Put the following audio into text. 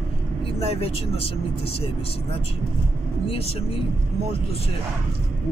И най-вече на самите себе си. Значи, ние сами може да се